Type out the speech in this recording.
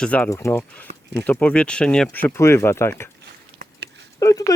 Zaruch, no. To powietrze nie przepływa tak. No i tutaj